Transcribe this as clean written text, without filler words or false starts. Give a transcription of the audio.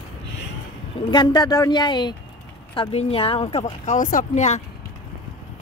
Ang ganda daw niya eh. Sabi niya, ang kausap niya.